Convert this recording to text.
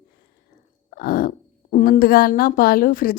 ముందుగా అన్న పాలు ఫ్రిడ్జ్.